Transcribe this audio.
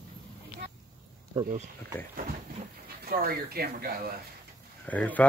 There it goes. Okay. Sorry your camera guy left. You're fine.